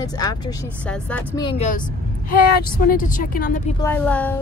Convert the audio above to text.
It's after she says that to me and goes, hey, I just wanted to check in on the people I love.